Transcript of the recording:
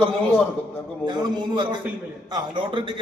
മൂന്ന് പേർക്കും ഞങ്ങൾക്ക്. ഞങ്ങൾ മൂന്ന് പേർക്ക് ലോട്ടറി.